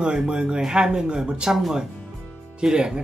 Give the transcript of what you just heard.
Người, 10 người, 20 người, 100 người thì để người